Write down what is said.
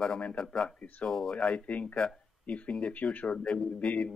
Environmental practice. So I think if in the future there will be